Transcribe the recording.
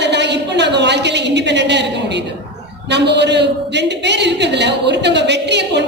தான் இப்போ நாங்க வாழ்க்கையில இண்டிபெண்டா இருக்க முடியுது. நம்ம ஒரு ரெண்டு பேர் இருக்கிறதுல ஒருத்தவங்க வெற்றியை கொண்டு.